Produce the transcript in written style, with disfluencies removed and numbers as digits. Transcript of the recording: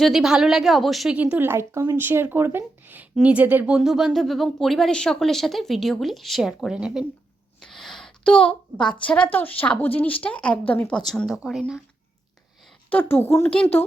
যদি ভালো লাগে অবশ্যই কিন্তু like, comment, share করবেন। নিজেদের বন্ধুবান্ধব এবং পরিবারের সকলের সাথে ভিডিওগুলি শেয়ার করে নেবেন। তো বাচ্চারা তো সাবু জিনিসটা একদমই পছন্দ করে না, তো টুকুন কিন্তু।